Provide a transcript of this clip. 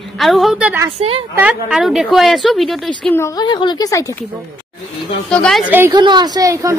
আৰু সৌ তাত আছে, তাত আৰু দেখুৱাই আছো। ভিডিঅ'টো স্কিপ নকৰি শেষলৈকে চাই থাকিব। তো গাইজ, এইখনো আছে, এইখন।